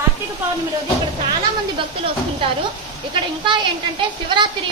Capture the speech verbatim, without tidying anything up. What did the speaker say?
కార్తీక పౌర్ణమి రోజు ఇక్కడ చాలా మంది భక్తులు వస్తుంటారు. ఇక్కడ ఇంకా ఏంటంటే శివరాత్రి.